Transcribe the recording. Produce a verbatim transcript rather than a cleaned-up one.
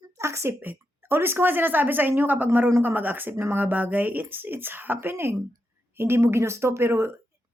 Accept it. Always ko nga sinasabi sa inyo, kapag marunong ka mag-accept ng mga bagay, it's it's happening. Hindi mo ginusto pero.